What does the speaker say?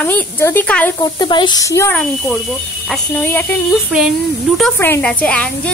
আমি যদি কাল করতে পারি শিওর আমি করব। আর স্নোই একটা নিউ ফ্রেন্ড, দুটো ফ্রেন্ড আছে, অ্যাঞ্জেল।